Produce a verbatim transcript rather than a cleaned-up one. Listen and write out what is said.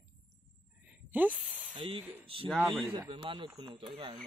ꯏꯁ꯫ ꯑꯩ ꯁꯤꯡꯃꯩ ꯌꯥꯕꯅꯤꯗ꯫ ꯆꯠꯄ ꯃꯥꯅ ꯈꯨꯅꯣꯛꯇꯣ ꯑꯗꯨꯃꯥꯏꯅ꯫